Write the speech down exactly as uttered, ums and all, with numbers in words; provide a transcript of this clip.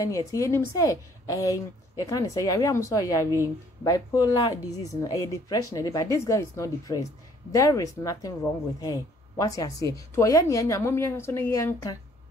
Ne ɛte yɛnim sɛ ɛɛn yɛka ne sɛ yare a mo sɛ ɔyare yi, bipolar disease no, ɛyɛ depression ɛde, but this girl is not depressed. There is nothing wrong with her. Wate aseɛ? To ɔyɛ nea nya mo mmiɛnhwɛ so no yɛnka.